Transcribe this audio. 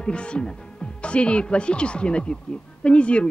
Апельсина. В серии «Классические напитки» тонизируют.